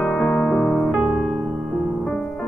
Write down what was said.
(no speech)